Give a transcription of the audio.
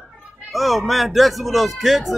Oh, man, Dexter with those kicks.